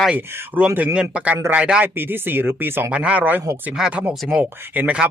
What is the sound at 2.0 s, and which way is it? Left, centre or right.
Speech, right.